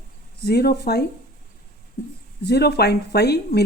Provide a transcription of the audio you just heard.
0.5.